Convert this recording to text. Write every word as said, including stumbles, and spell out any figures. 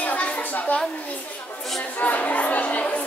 Bonne.